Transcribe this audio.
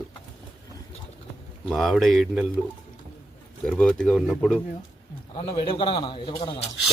మా ఆవిడ 7 నెలలు గర్భవతిగా ఉన్నప్పుడు.